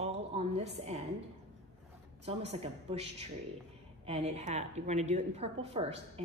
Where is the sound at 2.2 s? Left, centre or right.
Centre.